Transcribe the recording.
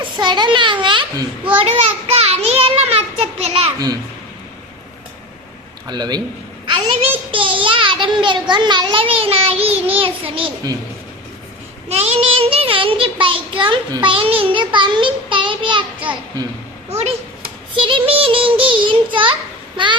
சொடனாங்க ஒருவர்க்கு அணியல்ல மற்ற பிற. அல்லவை. அல்லவை தேய அடம்பெருகும் நல்லவை நாடி இனிய சொனின். நயனேந்து நன்றி பயக்கும் பயனின்று பம்மின் தலைப்பியாற்றல். ஒரு சிறுமி நீங்கி இன்சொல்.